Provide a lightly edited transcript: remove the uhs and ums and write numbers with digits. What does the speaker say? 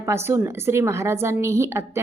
पासून श्री महाराजांनीही अत्यंत.